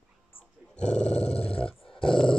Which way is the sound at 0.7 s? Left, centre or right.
Left.